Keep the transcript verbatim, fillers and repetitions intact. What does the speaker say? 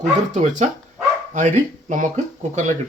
കുതിർത്ത് വെച്ച അരി നമുക്ക് കുക്കറിലേക്ക്.